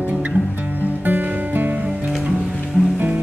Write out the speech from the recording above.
(no speech)